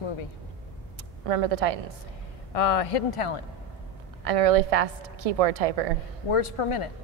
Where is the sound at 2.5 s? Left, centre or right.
Left.